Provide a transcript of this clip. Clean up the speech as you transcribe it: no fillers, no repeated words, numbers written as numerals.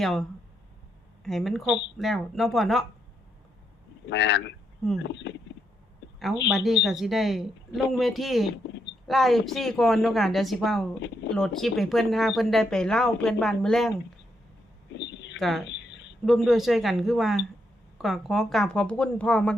ยว ให้มันครบแล้วเนาะพ่อเนาะ แม่น เอา บัดนี้ก็สิได้ลงเวทีลาเอฟซีก่อนเนาะค่ะ เดี๋ยวสิเว้าโหลดคลิปให้เพิ่น หาเพิ่นได้ไปลาวเพื่อนบ้านมื้อแลง ก็ร่วมด้วยช่วยกัน คือว่า ก็ขอกราบขอบพระคุณพ่อ